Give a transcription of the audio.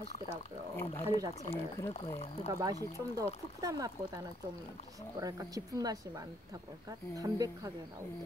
하시더라고요. 예, 맞아요. 발효 자체를. 예, 그럴 거예요. 그러니까 맛이 좀 더 풋풋한 맛보다는 좀 뭐랄까 깊은 맛이 많다 그럴까? 예. 담백하게 나오더라고요.